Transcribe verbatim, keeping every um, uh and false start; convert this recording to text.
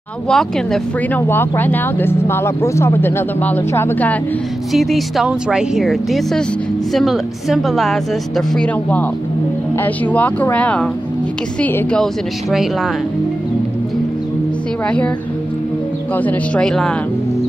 I'm walking the Freedom Walk right now. This is Mala Broussard with another Mala Travel Guide. See these stones right here? This is symbol symbolizes the Freedom Walk. As you walk around, you can see it goes in a straight line. See right here? Goes in a straight line.